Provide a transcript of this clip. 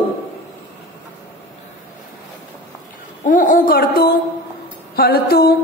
ઉ ઉ કરતું, હલતું.